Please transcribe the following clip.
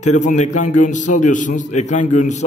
Telefonun ekran görüntüsü alıyorsunuz. Ekran görüntüsü